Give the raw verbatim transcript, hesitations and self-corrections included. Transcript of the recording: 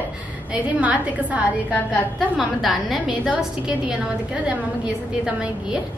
ඉතින් මාත් එක සාරි එකක් ගත්තා. මම දන්නේ මේ දවස් ටිකේ තියෙනවද කියලා. දැන් මම ගිය සතියේ තමයි ගියේ.